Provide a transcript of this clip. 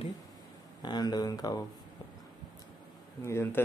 And ఇంకా ఇదంతా.